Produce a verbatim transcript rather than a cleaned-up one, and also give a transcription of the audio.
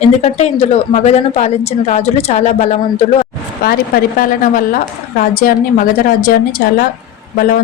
ఎందుకంటే ఇందులో మగధను పాలించిన రాజులు చాలా బలవంతులు. వారి పరిపాలన వల్ల రాజ్యాన్ని, మగధ రాజ్యాన్ని చాలా బలవంతులు.